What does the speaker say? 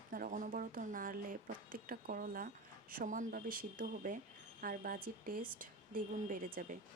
আপনারা অনবরত নাড়লে প্রত্যেকটা করলা সমানভাবে সিদ্ধ হবে আর ভাজির টেস্ট দ্বিগুণ বেড়ে যাবে।